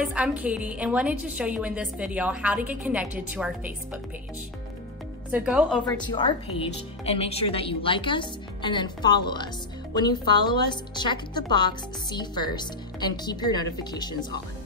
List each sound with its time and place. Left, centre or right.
0.0 s a woman's voice: centre
5.3 s a woman's voice: centre
5.9 s a woman's voice: centre